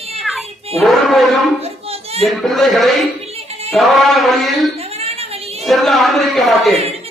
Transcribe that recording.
ஒருபோதும் என் பிள்ளைகளை தவறான வழியில் செல்ல அனுமதிக்க மாட்டேன்.